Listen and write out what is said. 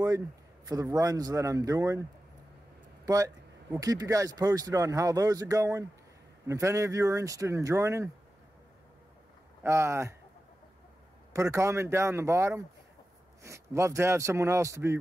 Wood for the runs that I'm doing. But we'll keep you guys posted on how those are going. And if any of you are interested in joining, put a comment down the bottom. Love to have someone else to be